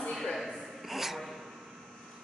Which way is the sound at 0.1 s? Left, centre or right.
Centre.